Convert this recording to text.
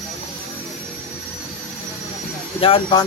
Daan pa.